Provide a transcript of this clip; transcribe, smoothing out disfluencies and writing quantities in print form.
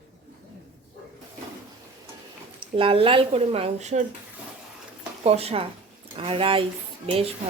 লাল লাল করে মাংস কষা আর রাইস বেশ ভালো।